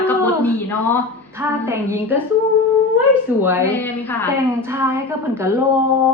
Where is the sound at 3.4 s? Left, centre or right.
Centre.